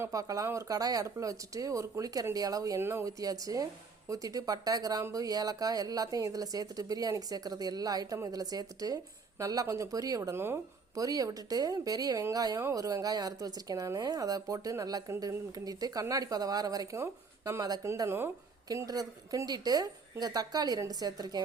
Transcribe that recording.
பார்க்கலாம். ஒரு கடாய் அடுப்பில் வச்சுட்டு ஒரு குழிக்கரண்டி அளவு எண்ணெய் ஊற்றியாச்சு. ஊற்றிட்டு பட்டை, கிராம்பு, ஏலக்காய் எல்லாத்தையும் இதில் சேர்த்துட்டு, பிரியாணிக்கு சேர்க்குறது எல்லா ஐட்டமும் இதில் சேர்த்துட்டு நல்லா கொஞ்சம் பொரிய விடணும். பொரிய விட்டுட்டு பெரிய வெங்காயம் ஒரு வெங்காயம் அறுத்து வச்சுருக்கேன் நான். அதை போட்டு நல்லா கிண்டிட்டு கண்ணாடி பதம் வார வரைக்கும் நம்ம அதை கிண்டணும். கிண்டிட்டு இங்கே தக்காளி 2 சேர்த்துருக்கேன்.